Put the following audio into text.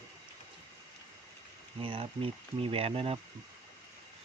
นี่นะครับมีแหวนด้วยนะครับ